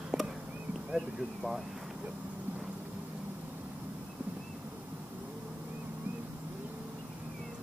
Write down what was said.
That's a good spot. Yep.